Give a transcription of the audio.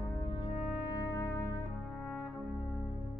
(no speech)